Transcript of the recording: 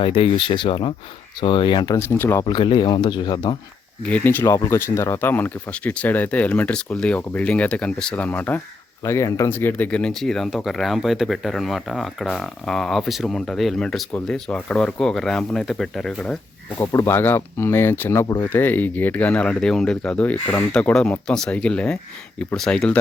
ఇదే యూజ్ చేసేవాళ్ళం. సో ఈ ఎంట్రన్స్ నుంచి లోపలికి వెళ్ళి ఏముందో చూసేద్దాం. గేట్ నుంచి లోపలికి వచ్చిన తర్వాత మనకి ఫస్ట్ ఇటు సైడ్ అయితే ఎలిమెంటరీ స్కూల్ది ఒక బిల్డింగ్ అయితే కనిపిస్తుంది అనమాట. అలాగే ఎంట్రన్స్ గేట్ దగ్గర నుంచి ఇదంతా ఒక ర్యాంప్ అయితే పెట్టారనమాట. అక్కడ ఆఫీస్ రూమ్ ఉంటుంది ఎలిమెంటరీ స్కూల్ది. సో అక్కడ వరకు ఒక ర్యాంప్ని అయితే పెట్టారు ఇక్కడ. ఒకప్పుడు బాగా మేము చిన్నప్పుడు అయితే ఈ గేట్ కానీ అలాంటిది ఏమి ఉండేది కాదు. ఇక్కడంతా కూడా మొత్తం సైకిల్లే. ఇప్పుడు సైకిల్తో.